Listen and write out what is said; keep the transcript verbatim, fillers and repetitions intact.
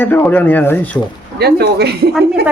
ไปเอาเรื่องนี้นะที่โศก เดี๋ยวโศก มันมี